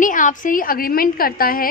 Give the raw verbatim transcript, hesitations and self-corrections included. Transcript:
आप से ही अग्रीमेंट करता है।